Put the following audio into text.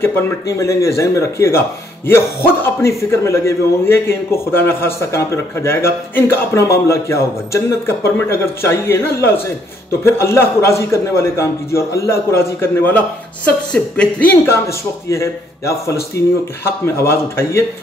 के परमिट नहीं मिलेंगे, ज़हन में रखिएगा। ये खुद अपनी फिक्र में लगे हुए होंगे कि इनको खुदा न खास्ता कहाँ पे रखा जाएगा, इनका अपना मामला क्या होगा। जन्नत का परमिट अगर चाहिए ना अल्लाह से, तो फिर अल्लाह को राज़ी करने वाले काम कीजिए, और अल्लाह को राज़ी करने वाला सबसे बेहतरीन काम इस वक्त ये है कि आप फ़लस्तीनियों के हक़ में आवाज़ उठाइए।